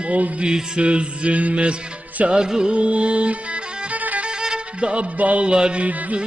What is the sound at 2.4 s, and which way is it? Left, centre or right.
Music, right.